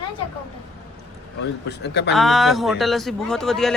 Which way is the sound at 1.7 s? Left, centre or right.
Left.